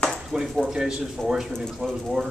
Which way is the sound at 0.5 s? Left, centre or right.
Centre.